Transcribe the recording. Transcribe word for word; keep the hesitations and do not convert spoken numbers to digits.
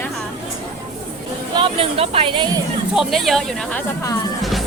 นะคะ รอบหนึ่งก็ไปได้ชมได้เยอะอยู่นะคะสะพาน